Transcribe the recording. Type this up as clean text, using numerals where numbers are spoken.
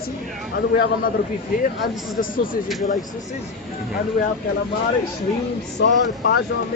And we have another beef here, and this is the sausage if you like sausage. And we have calamari, shrimp, salt, pajeon.